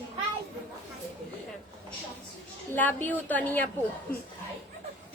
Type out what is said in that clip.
Love you Toni আপু।